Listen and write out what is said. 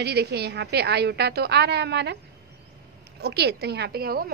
देखिए यहाँ पे आयोटा तो आ रहा है हमारा, ओके। तो यहाँ पे क्या होगा?